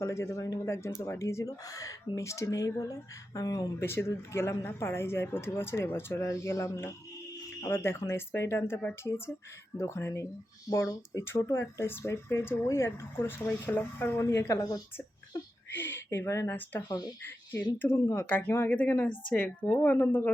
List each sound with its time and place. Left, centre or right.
0.0 s a woman's voice: left
3.8 s a woman's voice: left
6.2 s a woman's voice: left
15.7 s speech: left
17.2 s a woman's voice: left
19.7 s speech: left